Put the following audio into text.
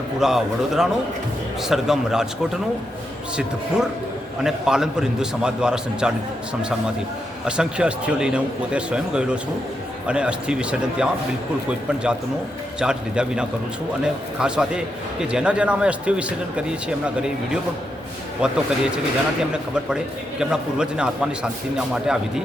પુરા વડોદરાનું, સરગમ રાજકોટનું, સિદ્ધપુર અને પાલનપુર હિન્દુ સમાજ દ્વારા સંચાલિત સ્મશાનમાંથી અસંખ્ય અસ્થિઓ લઈને હું પોતે સ્વયં ગયેલો છું અને અસ્થિ વિસર્જન ત્યાં બિલકુલ કોઈપણ જાતનો ચાર્જ લીધા વિના કરું છું. અને ખાસ વાત એ કે જેના જેના અમે અસ્થિ વિસર્જન કરીએ છીએ એમના ઘરે વિડીયો પણ પહોંચતો કરીએ છીએ કે જેનાથી એમને ખબર પડે કે એમના પૂર્વજના આત્માની શાંતિના માટે આ વિધિ.